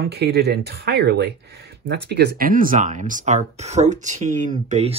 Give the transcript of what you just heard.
Truncated entirely. And that's because enzymes are protein-based.